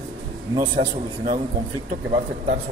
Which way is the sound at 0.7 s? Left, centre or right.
Right.